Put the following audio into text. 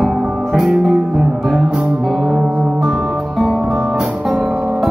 Cram you down low.